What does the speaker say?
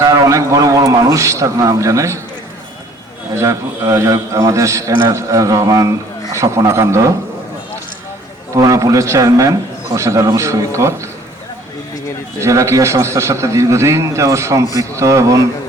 তার অনেক বড় বড় মানুষ তার নাম জানে। আমাদের এনায়েত রহমান স্বপনাকান্ত, পুরোনাপুলের চেয়ারম্যান খোরশেদ আলম সৈকত, জেলা ক্রীড়া সংস্থার সাথে দীর্ঘদিন যাবৎ সম্পৃক্ত এবং